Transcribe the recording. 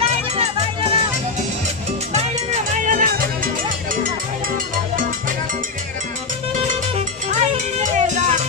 Báilala, báilala. Báilala, báilala. Ay, mi negra.